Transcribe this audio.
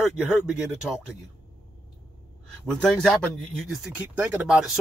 Your hurt begin to talk to you. When things happen, you just keep thinking about it.